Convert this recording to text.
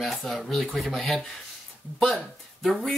Math really quick in my head. But the reason